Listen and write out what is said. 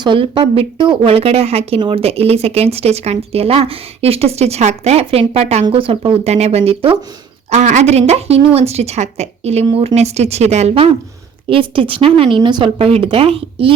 ಸ್ವಲ್ಪ ಬಿಟ್ಟು ಒಳಗಡೆ ಹಾಕಿ ನೋಡಿದೆ. ಇಲ್ಲಿ ಸೆಕೆಂಡ್ ಸ್ಟಿಚ್ ಕಾಣ್ತಿದೆಯಲ್ಲ, ಇಷ್ಟು ಸ್ಟಿಚ್ ಹಾಕಿದೆ. ಫ್ರಂಟ್ ಪಾರ್ಟ್ ಹಂಗೂ ಸ್ವಲ್ಪ ಉದ್ದನೇ ಬಂದಿತ್ತು, ಅದರಿಂದ ಇನ್ನೂ ಒಂದು ಸ್ಟಿಚ್ ಹಾಕಿದೆ. ಇಲ್ಲಿ ಮೂರನೇ ಸ್ಟಿಚ್ ಇದೆ ಅಲ್ವಾ, ಈ ಸ್ಟಿಚ್ನ ನಾನು ಇನ್ನೂ ಸ್ವಲ್ಪ ಹಿಡಿದೆ. ಈ.